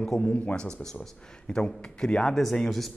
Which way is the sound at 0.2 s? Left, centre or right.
Left.